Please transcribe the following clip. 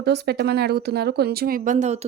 Photos పెట్టమని అడుగుతున్నారు. కొంచెం ఇబ్బంది అవుతుంది.